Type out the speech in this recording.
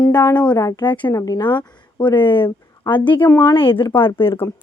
உண்டான ஒரு அட்ராக்ஷன் அப்படின்னா ஒரு அதிகமான எதிர்பார்ப்பு இருக்கும்.